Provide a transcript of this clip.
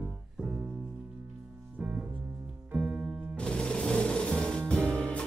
(no speech)